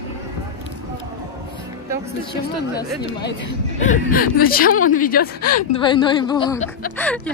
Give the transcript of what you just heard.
Там, кстати, зачем он нас снимает? Зачем он ведет двойной блог?